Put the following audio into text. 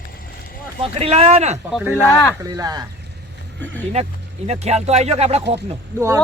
પકડી લાયા ને? પકડી લા, પકડી લા. એને ખ્યાલ તો આવી ગયો કે આપણા ખોફનો.